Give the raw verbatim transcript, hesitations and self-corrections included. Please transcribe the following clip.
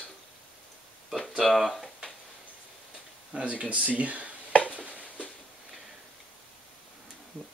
But uh, as you can see, the